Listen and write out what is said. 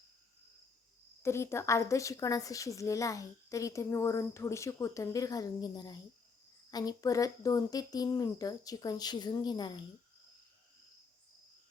तर इथं अर्धं चिकन असं शिजलेलं आहे. तर इथं मी वरून थोडीशी कोथिंबीर घालून घेणार आहे आणि परत 2 ते 3 मिनटं चिकन शिजून घेणार आहे.